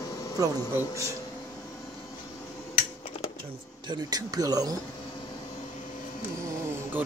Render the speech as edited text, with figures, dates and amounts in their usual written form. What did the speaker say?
Floating boats. Turn the two pill on. Go.